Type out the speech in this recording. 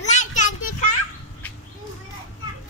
Lại chàng chị khác.